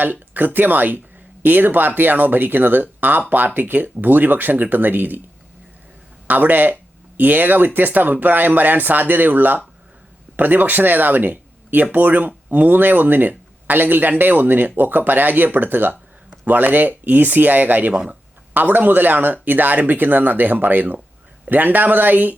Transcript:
കൃത്യമായി ഏത് പാർട്ടിയാണോ ഭരിക്കുന്നത് ആ പാർട്ടിക്ക് ഭൂരിപക്ഷം കിട്ടുന്ന രീതി. അവിടെ ഏക വ്യത്യസ്ത അഭിപ്രായം വരാൻ സാധ്യതയുള്ള പ്രതിപക്ഷ നേതാവിനെ എപ്പോഴും 3-1 അല്ലെങ്കിൽ 2-1 ഒക്കെ പരാജയപ്പെടുത്തുക വളരെ ഈസിയായ കാര്യമാണ്. അവിടെ മുതലാണ് ഇത് ആരംഭിക്കുന്നതെന്ന് അദ്ദേഹം പറയുന്നു. രണ്ടാമതായി,